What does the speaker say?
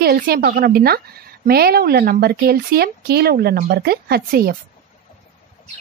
LCM பார்க்கணும் அப்படின்னா மேலே உள்ள நம்பருக்கு எல்சிஎம், கீழே உள்ள நம்பருக்கு ஹச்சிஎஃப்.